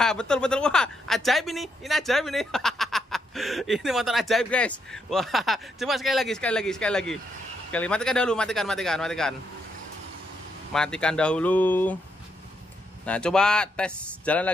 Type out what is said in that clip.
Betul, betul. Wah, ajaib ini. Ini ajaib ini. Ini motor ajaib, guys. Wah, coba sekali lagi, sekali lagi, sekali lagi. Sekali, matikan dahulu, matikan, matikan, matikan. Matikan dahulu. Nah, coba tes jalan lagi.